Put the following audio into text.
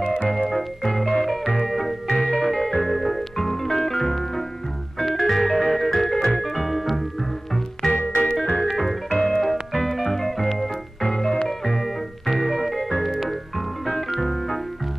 (no speech)